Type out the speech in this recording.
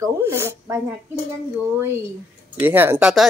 Cũ là gặp bà nhà kinh doanh rồi. Vậy ha, người ta tới.